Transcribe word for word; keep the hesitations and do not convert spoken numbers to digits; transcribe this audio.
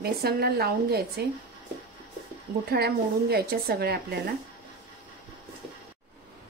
बेसनला लावून घ्यायचे, गुठळ्या मोडून घ्यायच्या सगळ्या आपल्याला.